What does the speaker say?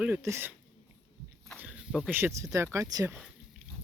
Прогулюйтесь, поки ще цвіте акація.